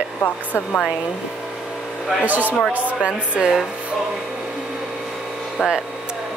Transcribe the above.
Box of mine. It's just more expensive, but.